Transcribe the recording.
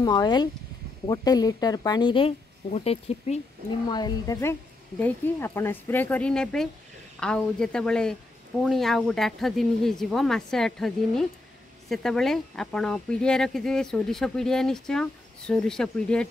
Oil 1 litre ପାଣିରେ ଗୋଟେ ଠିପି ନିମ oil ଦେବେ, ଦେଇକି ଆପଣ ସ୍ପ୍ରେ କରି ନେବେ। ଆଉ ଯେତେବେଳେ ପୁଣି ଆଉ ଗୋଟେ 8 ଦିନ ହେଇଯିବ, ମାସେ 8 ଦିନ, ସେତେବେଳେ ଆପଣ ପିଡ଼ିଆ ରଖିଥିବେ, ସୋରିଷ ପିଡ଼ିଆ, ନିଶ୍ଚୟ ସୋରିଷ ପିଡ଼ିଆ।